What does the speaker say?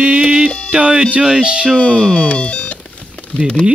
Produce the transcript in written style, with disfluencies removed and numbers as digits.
Toy Joy Show. Baby.